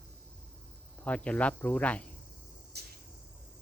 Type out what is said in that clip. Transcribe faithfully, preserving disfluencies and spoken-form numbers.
พอจะรับรู้ได้